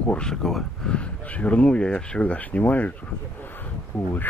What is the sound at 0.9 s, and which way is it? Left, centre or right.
Speech, centre.